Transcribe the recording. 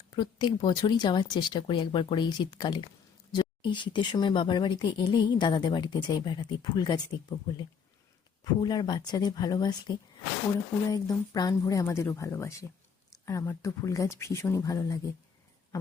প্রত্যেক বছরই যাওয়ার চেষ্টা করি একবার করে এই শীতকালে। এই শীতের সময় বাবার বাড়িতে এলেই দাদাদের বাড়িতে যাই বেড়াতে, ফুল গাছ দেখবো বলে। ফুল আর বাচ্চাদের ভালোবাসলে ওরা পুরো একদম প্রাণ ভরে আমাদেরও ভালোবাসে। আর আমার তো ফুল গাছ ভীষণই ভালো লাগে।